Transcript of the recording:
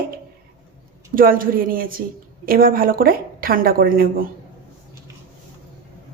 জল ঝরিয়ে নিয়েছি। এবার ভালো করে ঠান্ডা করে নেব।